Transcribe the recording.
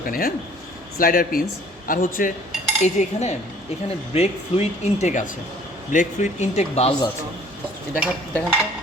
এখানে, হ্যাঁ, slider pins. আর হচ্ছে এই যে এখানে এখানে brake fluid intact আছে, brake fluid intact bulb আছে। দেখান তো।